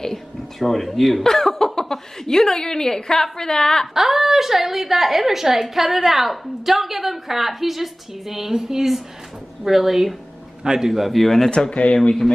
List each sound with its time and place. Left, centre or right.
0.6 s a woman's voice: centre
3.9 s a woman's voice: centre
10.9 s a woman's voice: centre
11.7 s speech: left